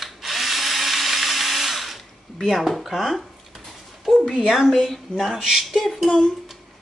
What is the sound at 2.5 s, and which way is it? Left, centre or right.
Speech, centre.